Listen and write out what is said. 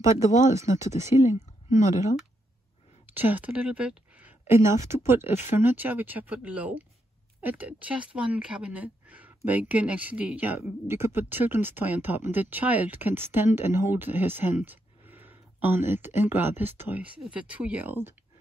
But the wall is not to the ceiling. Not at all. Just a little bit. Enough to put a furniture, which I put low. At just one cabinet. Where you can actually, yeah, you could put children's toy on top and the child can stand and hold his hand on it and grab his toys. The 2-year-old.